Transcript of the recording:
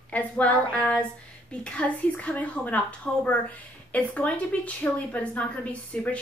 As well as because he's coming home in October, it's going to be chilly, but it's not going to be super